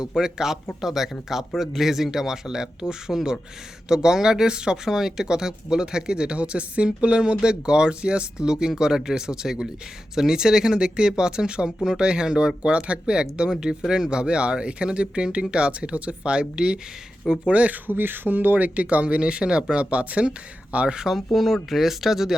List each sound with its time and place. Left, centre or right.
0.2 s speech: centre
3.1 s speech: centre
3.8 s speech: centre
17.4 s speech: right
17.8 s speech: right
21.0 s speech: centre